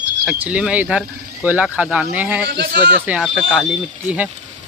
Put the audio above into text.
Actually में इधर कोयला खदानें हैं, इस वजह से यहाँ पे काली मिट्टी है।